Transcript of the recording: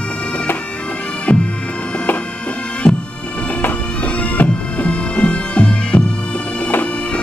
(no speech)